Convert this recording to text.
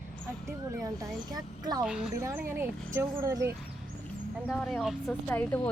അടിപൊളിയാണ് കേട്ടോ. എനിക്ക് ആ ക്ലൗഡിലാണ് ഞാൻ ഏറ്റവും കൂടുതൽ എന്താ പറയുക ഒബ്സസ്ഡ് ആയിട്ട്.